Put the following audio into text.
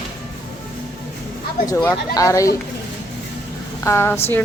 જો આ રહી આ.